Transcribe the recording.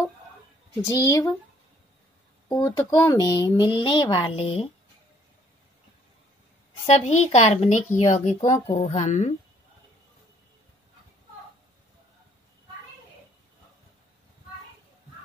जीव ऊतकों में मिलने वाले सभी कार्बनिक यौगिकों को हम।